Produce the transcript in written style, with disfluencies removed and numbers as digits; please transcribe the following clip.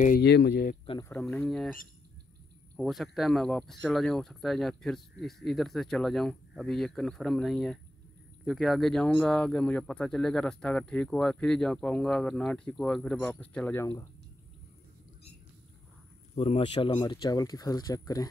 ये मुझे कन्फर्म नहीं है, हो सकता है मैं वापस चला जाऊँ, हो सकता है या फिर इधर से चला जाऊँ, अभी ये कन्फर्म नहीं है। क्योंकि आगे जाऊँगा, अगर मुझे पता चलेगा रास्ता अगर ठीक हुआ फिर ही जा पाऊँगा, अगर ना ठीक हुआ फिर वापस चला जाऊँगा। और माशाल्लाह हमारी चावल की फसल चेक करें।